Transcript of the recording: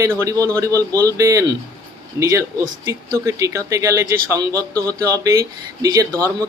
হরিবল হরিবল বলবেন। নিজের অস্তিত্বকে টেকাতে গেলে যে সংবদ্ধ হতে হবে, নিজের ধর্ম।